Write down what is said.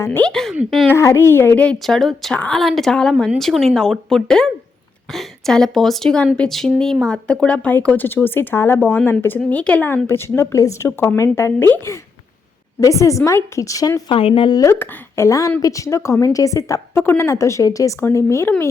అని హరి ఈ ఐడియా ఇచ్చాడు. చాలా అంటే చాలా మంచిగా ఉన్నింది అవుట్పుట్. చాలా పాజిటివ్గా అనిపించింది. మా అత్త కూడా పైకి వచ్చి చూసి చాలా బాగుంది అనిపించింది. మీకు ఎలా అనిపించిందో please do comment అండి. This is my kitchen final look. ఎలా అనిపించిందో కామెంట్ చేసి తప్పకుండా నాతో షేర్ చేసుకోండి. మీరు మీ